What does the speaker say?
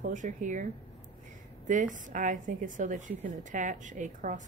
Closure here. This, I think, is so that you can attach a cross.